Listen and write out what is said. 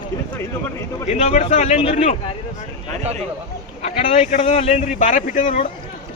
ಹಿಂದೆ ಹೋಗ್ಬೇಡಿ ಸರ್, ಅಲ್ಲೇ ನಿಂದ್ರಿ ನೀವು. ಆ ಕಡೆದ ಈ ಕಡೆದ ಅಲ್ಲೇ ನಿಂದ್ರಿ. 12 ಫೀಟ್ ಅದ ರೋಡ್.